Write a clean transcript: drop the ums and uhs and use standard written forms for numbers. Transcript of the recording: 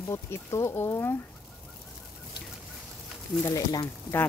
Ito, oh. Dali lang. Dami.